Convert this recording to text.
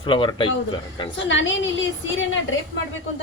Flower type ತರ ಕಾಣಿಸುತ್ತೆ. So ನಾನೇನ್ ಇಲ್ಲಿ ಸೀರೆನ ಡ್ರೇಪ್ ಮಾಡ್ಬೇಕು ಅಂತ.